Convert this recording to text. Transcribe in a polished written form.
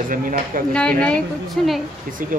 जमीन आपका? नहीं, कुछ नहीं। किसी के।